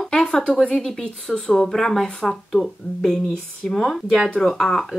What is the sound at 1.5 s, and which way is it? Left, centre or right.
Speech, centre.